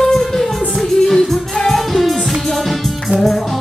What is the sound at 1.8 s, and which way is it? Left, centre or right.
Music, centre.